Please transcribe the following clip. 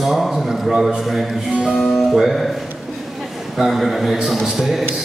Songs in a rather strange way. I'm going to make some mistakes.